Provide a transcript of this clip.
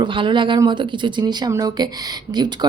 ভালো লাগার মতো কিছু জিনিস আমরা ওকে গিফট।